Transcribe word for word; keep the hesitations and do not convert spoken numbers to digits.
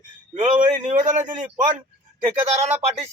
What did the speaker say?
वेळोवेळी निवेदनं दिली, पण ठेकेदाराला पाठीशी.